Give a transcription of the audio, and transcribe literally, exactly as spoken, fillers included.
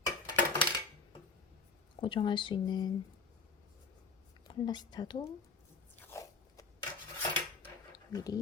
고정할 수 있는 플라스타도 미리.